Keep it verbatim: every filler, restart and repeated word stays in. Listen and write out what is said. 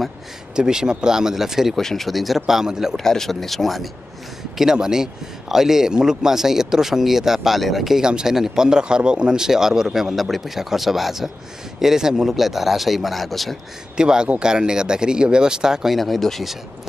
त्यो विषयमा प्रधानमन्त्रीलाई फेरि क्वेसन सोधिन्छ र प्रधानमन्त्रीलाई उठाएर सोध्नेछौँ हामी। किनभने अहिले मुलुकमा चाहिँ यत्रो सङ्घीयता पालेर केही काम छैन नि। पन्ध्र खर्ब उनान्सय अर्ब रुपियाँभन्दा बढी पैसा खर्च भएको छ। यसले चाहिँ मुलुकलाई धराशयी बनाएको छ। त्यो भएको कारणले गर्दाखेरि यो व्यवस्था कहीँ न कहीँ दोषी छ।